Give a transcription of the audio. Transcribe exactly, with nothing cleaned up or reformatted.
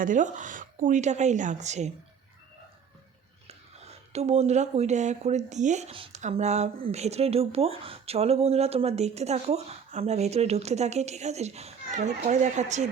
তাদেরও কুড়ি টাকাই লাগছে। তো বন্ধুরা, কুড়ি টাকা করে দিয়ে আমরা ভেতরে ঢুকবো। চলো বন্ধুরা, তোমরা দেখতে থাকো, আমরা ভেতরে ঢুকতে থাকি, ঠিক আছে? তোমাদের পরে দেখাচ্ছি।